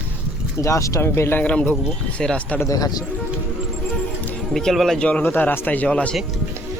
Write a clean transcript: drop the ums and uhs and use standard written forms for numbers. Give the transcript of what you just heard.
Just আমি বেলডাঙ্গা গ্রাম ঢুকবো, সে রাস্তাটা দেখাচ্ছি। বিকেলবেলায় জল হলো, তার রাস্তায় জল আছে।